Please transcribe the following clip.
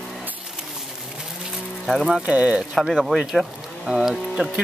자그맣게 참외가 보이죠? 좀.